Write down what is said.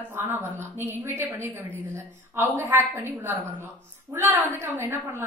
தானா வரலாம். நீங்க இன்வைட்டே பண்ணிருக்க வேண்டியதில்லை. அவங்க ஹேக் பண்ணி உள்ளார வரலாம். உள்ளார வந்துட்டு அவங்க என்ன பண்ணலாம்?